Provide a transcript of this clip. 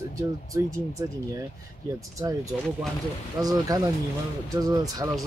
就是最近这几年也在逐步关注，但是看到你们就是柴老师。